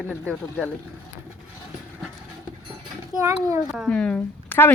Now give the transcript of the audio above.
উঠুক জালে। খাবেন।